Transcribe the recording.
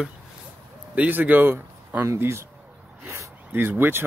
They used to go on these witch